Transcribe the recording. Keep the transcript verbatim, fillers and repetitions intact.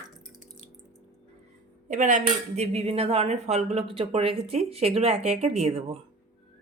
এবার আমি যে বিভিন্ন ধরনের ফলগুলো কুচো করে রেখেছি সেগুলো একে একে দিয়ে দেবো।